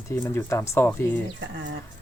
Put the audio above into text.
ที่มันอยู่ตามซอกที่ สะอาด